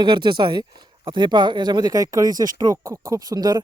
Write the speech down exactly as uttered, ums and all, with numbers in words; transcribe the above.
गरजेचं आहे. आता हे पहा, याच्यामध्ये काही कळीचे स्ट्रोक खूप खूप सुंदर.